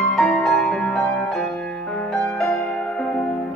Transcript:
(no speech)